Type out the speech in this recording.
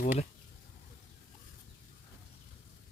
പോലെ.